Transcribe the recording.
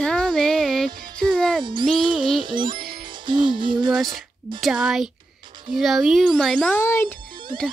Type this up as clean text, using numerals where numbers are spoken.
Coming, so that means you must die. So you my mind.